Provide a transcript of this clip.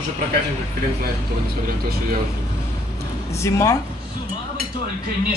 Уже прокачан, как хрен знает кто, несмотря на то, что я уже. Зима.